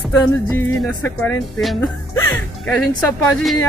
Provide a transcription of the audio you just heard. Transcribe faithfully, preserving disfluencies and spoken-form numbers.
Gostando de ir nessa quarentena. Que a gente só pode ir.